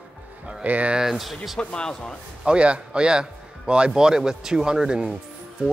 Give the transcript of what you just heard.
All right. And so you put miles on it. Oh yeah, oh yeah. Well, I bought it with 240.